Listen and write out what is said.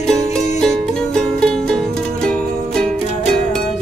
Diriku.